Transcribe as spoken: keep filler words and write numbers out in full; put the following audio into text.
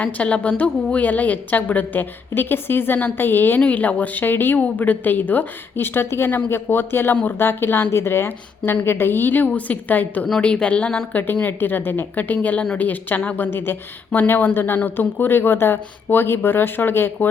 ಬ್ರಾಂಚೆಲ್ಲ ಬಂದು ಹೂವು ಎಲ್ಲ ಹೆಚ್ಚಾಗಿ ಬಿಡುತ್ತೆ. ಇದಕ್ಕೆ ಸೀಸನ್ ಅಂತ ಏನೂ ಇಲ್ಲ, ವರ್ಷ ಇಡೀ ಹೂವು ಬಿಡುತ್ತೆ ಇದು. ಇಷ್ಟೊತ್ತಿಗೆ ನಮಗೆ ಕೋತಿ ಎಲ್ಲ ಮುರಿದಾಕಿಲ್ಲ ಅಂದಿದ್ರೆ ನನಗೆ ಡೈಲಿ ಹೂವು ಸಿಗ್ತಾಯಿತ್ತು. ನೋಡಿ, ಇವೆಲ್ಲ ನಾನು ಕಟಿಂಗ್ ನೆಟ್ಟಿರೋದೇನೆ. ಕಟಿಂಗ್ ಎಲ್ಲ ನೋಡಿ ಎಷ್ಟು ಚೆನ್ನಾಗಿ ಬಂದಿದೆ. ಮೊನ್ನೆ ಒಂದು ನಾನು ತುಮಕೂರಿಗೆ ಹೋದ ಹೋಗಿ ಬರೋಷ್ಟರೊಳಗೆ ಕೋ.